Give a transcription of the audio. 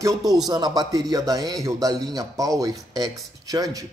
Aqui eu estou usando a bateria da Enrel, da linha Power X Change.